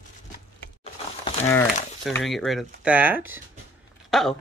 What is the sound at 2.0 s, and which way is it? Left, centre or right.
Speech, centre.